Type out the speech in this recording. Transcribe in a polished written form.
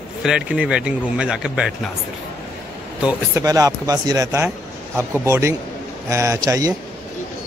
Flight के लिए waiting room में जाके बैठना सिर्फ। तो इससे पहले आपके पास ये रहता है, आपको बोर्डिंग चाहिए।